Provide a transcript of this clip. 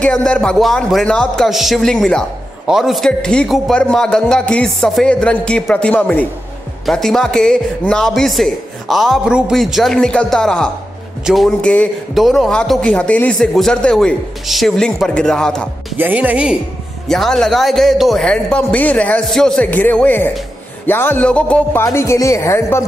के अंदर भगवान भोलेनाथ का शिवलिंग मिला और उसके ठीक ऊपर मां गंगा की सफेद रंग की प्रतिमा मिली। प्रतिमा के नाभि से आप रूपी जल निकलता रहा, जो उनके दोनों हाथों की हथेली से गुजरते हुए शिवलिंग पर गिर रहा था। यही नहीं, यहाँ लगाए गए दो हैंडपंप भी रहस्यों से घिरे हुए हैं। यहाँ लोगों को पानी के लिए हैंडपंप।